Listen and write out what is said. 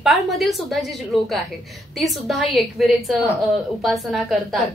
नेपाळमधील सुद्धा जी लोक आहेत ती सुद्धा एकविरेचं उपासना करतात.